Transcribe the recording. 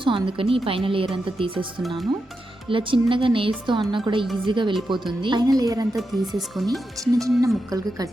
So అందుకని ఈ పైన లేయర్ అంతా తీసేస్తున్నాను. ఇలా చిన్నగా నెయిల్స్తో అన్నా కూడా ఈజీగా వెళ్ళిపోతుంది. పైన లేయర్ అంతా తీసేసుకొని చిన్న చిన్న ముక్కలుగా కట్.